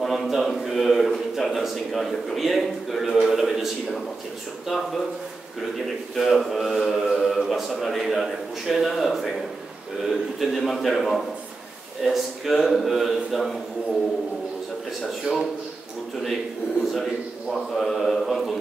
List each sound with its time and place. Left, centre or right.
0.0 s a man's voice: centre
6.1 s a man's voice: centre
15.3 s a man's voice: centre
17.7 s a man's voice: centre